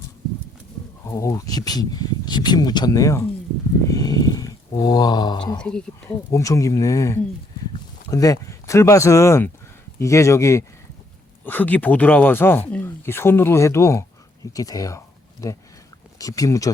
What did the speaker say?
어우, 깊이 깊이 묻혔네요. 우와. 지금 되게 깊어. 엄청 깊네. 근데 틀밭은 이게 저기 흙이 보드라워서 손으로 해도 이렇게 돼요. 근데 깊이 묻혀.